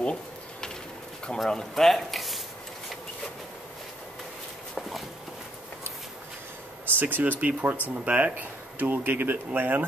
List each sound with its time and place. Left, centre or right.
0.0 s a sound: centre
1.5 s speech: centre
4.7 s walk: centre
6.9 s speech: right